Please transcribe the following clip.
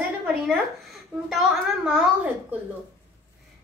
পারি না, তাও আমার মাও হেল্প করলো।